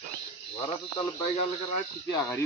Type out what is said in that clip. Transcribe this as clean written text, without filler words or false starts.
Wara to tal baiga leke rai tipi agari.